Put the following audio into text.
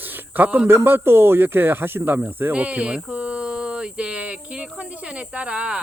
가끔 맨발도 이렇게 하신다면서요, 네, 워킹을? 그 이제 길 컨디션에 따라.